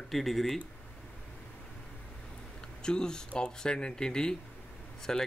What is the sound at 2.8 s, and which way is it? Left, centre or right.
Speech, centre.